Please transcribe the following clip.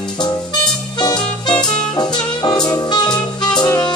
(no speech)